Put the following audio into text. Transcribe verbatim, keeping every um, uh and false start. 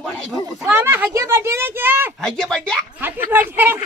मामा happy birthday के happy birthday happy birthday.